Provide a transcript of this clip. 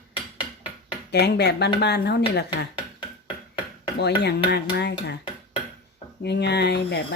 แกงแบบบ้านๆเท่านี้แหละค่ะ บ่อหย่างมากมายค่ะ ง่ายๆแบบ